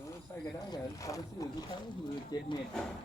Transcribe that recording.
ใส่ก็ได้ก็เขาไปซื้อที่เขามือ7 เมตร